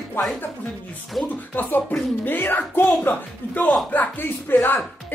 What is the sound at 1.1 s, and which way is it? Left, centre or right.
Speech, centre.